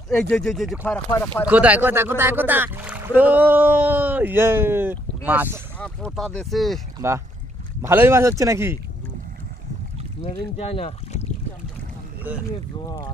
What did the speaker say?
এই যে যে যে খয়রা খয়রা খয়রা। কোথায় কোথায় কোথায় কোথায়? ও ইয়ে মাছ পোতা দেশে। বাহ, ভালোই মাছ হচ্ছে নাকি? Made in China.